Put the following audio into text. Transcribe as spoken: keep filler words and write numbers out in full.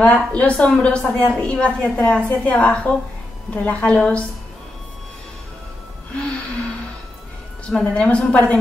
Los hombros hacia arriba, hacia atrás y hacia abajo. Relájalos. Nos mantendremos un par de